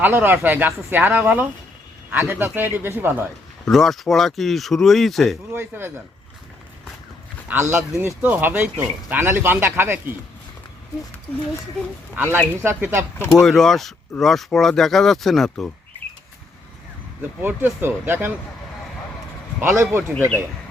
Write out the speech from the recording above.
ভালো রস হয়, গাছের চেহারা ভালো, আগের গাছে এটি বেশি ভালো হয়। রস পড়া কি শুরু হয়েছে? শুরু হয়েছে ভাইজান। আল্লাহর জিনিস তো হবেই তো, তা নাহলে বান্দা খাবে কি? আল্লাহর হিসাব কিতাব তো। কই রস পড়া দেখা যাচ্ছে না তো। যে পড়তেছ তো দেখেন, ভালোই পড়তেছে দেখেন।